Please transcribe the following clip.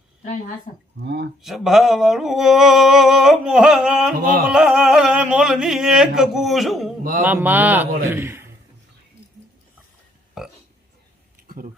ત્રણ હાસા. સભાવાળું મોહન મોમલા મોલની એક કુશું. મામા.